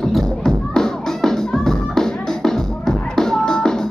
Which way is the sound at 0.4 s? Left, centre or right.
Centre.